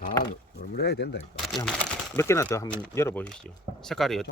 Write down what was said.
다 노름을 해야 된다니까. 몇 개나 더 한번 열어보시죠. 색깔이.